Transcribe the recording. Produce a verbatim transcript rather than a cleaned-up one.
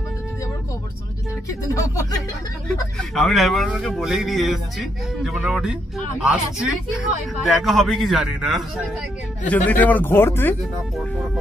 যদি আবার খবর শোনো, যদি আর খেতে না পারে। আমি ড্রাইভারকে বলেই দিয়ে এসেছি যে মোটামুটি আসছি, দেখা হবে কি জানি না। যদি আমার ঘর তুই।